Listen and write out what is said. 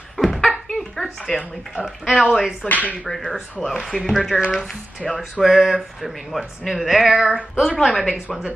Your Stanley Cup. And always like Phoebe Bridgers. Hello, Phoebe Bridgers, Taylor Swift. I mean, what's new there? Those are probably my biggest ones at